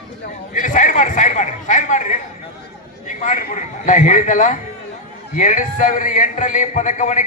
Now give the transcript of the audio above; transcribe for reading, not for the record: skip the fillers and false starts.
ಇಲ್ಲಿ ಸೈಡ್ ಮಾಡ್ರಿ, ಸೈಡ್ ಮಾಡ್ರಿ, ಸೈಡ್ ಮಾಡ್ರಿ. ಈಗ ಮಾಡ್ರಿ ಬಿಡ್ರಿ. ನಾ ಹೇಳಿದಲ್ಲ, 2008ರಲ್ಲಿ ಪದಕವನ್ನು.